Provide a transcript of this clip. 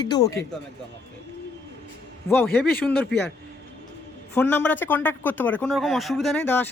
একদম ওকে। একদম একদম ওকে। ওয়াও, হেভি সুন্দর pair. Phone number আছে, কন্ট্যাক্ট করতে পারে, কোনো রকম অসুবিধা নেই দাদার।